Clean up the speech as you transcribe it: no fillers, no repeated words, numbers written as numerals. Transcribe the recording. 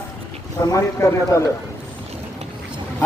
सन्मानित करण्यात आलं.